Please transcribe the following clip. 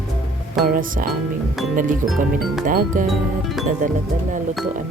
Para sa aming kung naligo kami ng dagat, nadala-dala, lutuan.